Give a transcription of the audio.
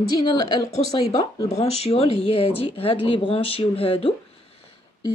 عندي هنا القصيبه، ال bronchiole هي هادي، هاد les bronchioles هادو.